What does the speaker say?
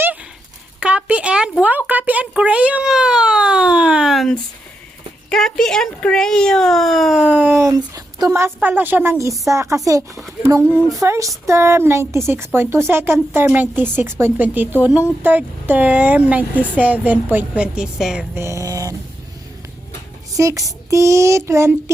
Copy and, wow, copy and crayons! Copy and crayons! Tumaas pala siya ng isa kasi nung first term, 96.2, second term, 96.22, nung third term, 97.27. 60, 20,